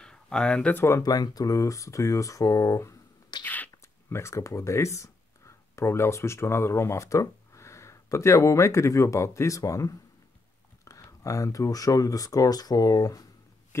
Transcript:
And that's what I'm planning to use for next couple of days. Probably I'll switch to another ROM after. But yeah, we'll make a review about this one and we'll show you the scores for.